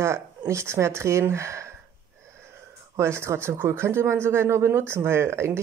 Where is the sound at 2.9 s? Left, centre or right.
Right.